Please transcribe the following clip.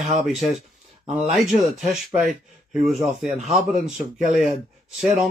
Ahab. He says, And Elijah the Tishbite, who was of the inhabitants of Gilead, said